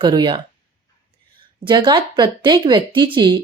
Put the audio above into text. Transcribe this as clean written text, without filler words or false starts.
करूया. जगात प्रत्येक व्यक्तीची.